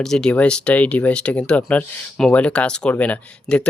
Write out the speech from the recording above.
যে ডিভাইসটা, এই ডিভাইসটা কিন্তু আপনার মোবাইলে কাজ করবে না। দেখতে।